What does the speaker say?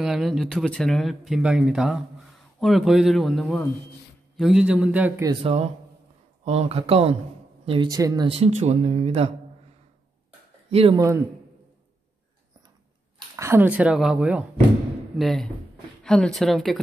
하는 유튜브 채널 빈방입니다. 오늘 보여드릴 원룸은 영진전문대학교에서 가까운 위치에 있는 신축 원룸입니다. 이름은 하늘채라고 하고요. 네, 하늘처럼 깨끗.